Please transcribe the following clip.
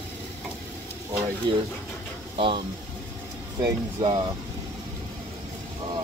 All right here, Fang's.